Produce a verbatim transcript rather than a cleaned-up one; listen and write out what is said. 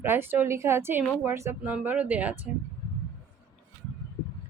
প্রাইসটাও লেখা আছে, ইমো হোয়াটসঅ্যাপ নাম্বারও দেওয়া আছে।